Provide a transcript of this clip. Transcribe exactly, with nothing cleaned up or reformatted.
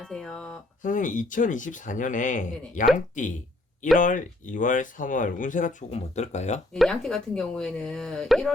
안녕하세요. 선생님, 이천이십사 년에 네네. 양띠 일월, 이월, 삼월 운세가 조금 어떨까요? 예, 양띠 같은 경우에는 일월